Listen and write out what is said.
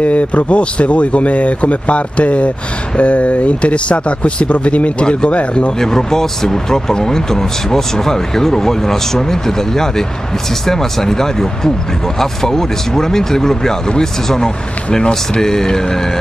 Proposte voi come parte interessata a questi provvedimenti del governo? Le proposte purtroppo al momento non si possono fare perché loro vogliono assolutamente tagliare il sistema sanitario pubblico a favore sicuramente di quello privato. Queste sono le nostre